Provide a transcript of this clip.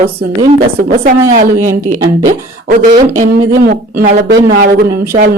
వస్తుంది. ఇంకా శుభ సమయాలు ఏంటి అంటే ఉదయం 8:44 నిమిషాల.